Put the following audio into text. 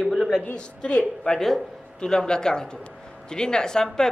Belum lagi straight pada tulang belakang itu. Jadi nak sampai